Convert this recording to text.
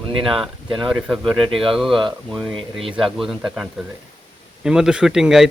ಮುಂದಿನ ಜನವರಿ ಫೆಬ್ರವರಿಗಾಗುವ movie release ಆಗ್ಬೋದು ಅಂತ ಕಾಣ್ತದೆ. ನಿಮ್ಮದು ಶೂಟಿಂಗ್.